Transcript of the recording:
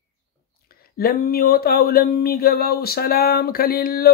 ለሚወጣው ለሚገባው ሰላም ከሌለው።